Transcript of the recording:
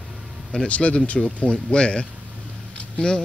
And it's led them to a point where, no,